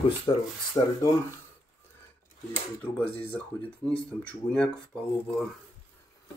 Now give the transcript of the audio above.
Такой старый, старый дом. Здесь вот труба здесь заходит вниз, там чугуняк в полу была.